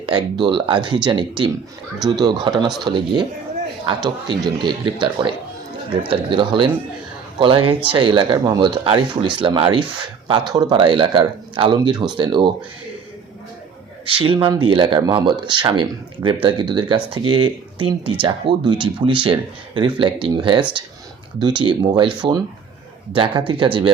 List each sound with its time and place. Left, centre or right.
0.0 s a man's voice: right
14.0 s speech: right
23.1 s speech: right